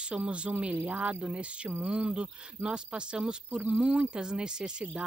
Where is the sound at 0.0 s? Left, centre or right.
Right.